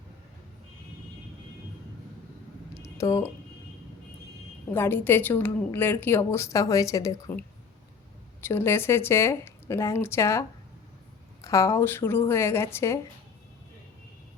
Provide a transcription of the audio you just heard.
তো গাড়িতে চুলের কি অবস্থা হয়েছে দেখুন। চলে এসেছে ল্যাংচা, খাওয়াও শুরু হয়ে গেছে।